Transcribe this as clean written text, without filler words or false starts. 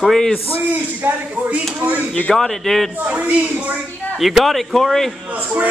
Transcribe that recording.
Squeeze. Squeeze, you got it, Corey. Squeeze. You got it, dude. Squeeze. You got it, Corey.